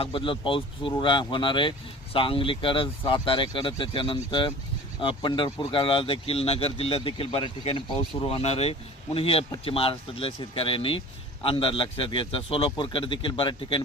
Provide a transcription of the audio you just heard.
बदलत पाऊस सुरू होणार आहे. सांगलीकडं, साताऱ्याकडं, त्याच्यानंतर पंढरपूरकडं देखील, नगर जिल्ह्यात देखील बऱ्याच ठिकाणी पाऊस सुरू होणार आहे. म्हणून ही पश्चिम महाराष्ट्रातल्या शेतकऱ्यांनी अंदाज लक्षात घ्यायचा. सोलापूरकडे देखील बऱ्याच ठिकाणी.